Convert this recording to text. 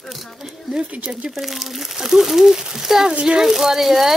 No, I've got gingerbread on it. I don't know. Serves you bloody right.